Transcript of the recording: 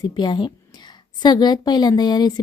आहे. सगळ्यात पहिल्यांदा या रेसिपी.